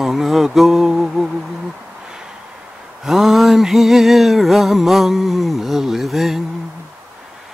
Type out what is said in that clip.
Ago. I'm here among the living.